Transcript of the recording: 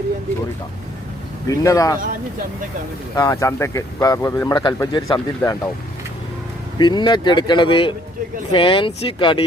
Sorry. പിന്നെതാ ചന്തക്ക്, നമ്മുടെ കൽപകഞ്ചേരി ചന്തയിൽ ഇതാ ഉണ്ടാവും. പിന്നെ കെടുക്കണത് ഫാൻസി.